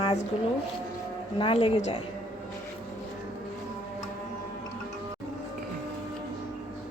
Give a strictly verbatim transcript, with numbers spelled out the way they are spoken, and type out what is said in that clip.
মাছগুলো না লেগে যায়।